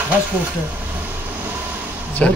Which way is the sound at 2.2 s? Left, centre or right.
Centre.